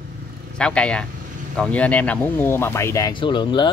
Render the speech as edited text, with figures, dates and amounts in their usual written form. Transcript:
6 cây à. Còn như anh em nào muốn mua mà bầy đàn số lượng lớn.